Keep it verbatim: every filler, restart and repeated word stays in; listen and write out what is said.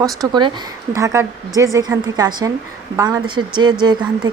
কষ্ট করে ঢাকার যে যেখান থেকে আসেন, বাংলাদেশের যে যেখান থেকে।